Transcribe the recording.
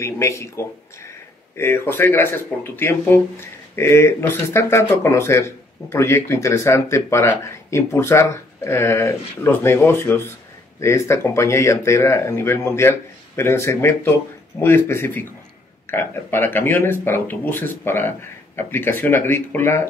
México. José, gracias por tu tiempo. Nos están dando a conocer un proyecto interesante para impulsar los negocios de esta compañía llantera a nivel mundial, pero en el segmento muy específico, para camiones, para autobuses, para aplicación agrícola.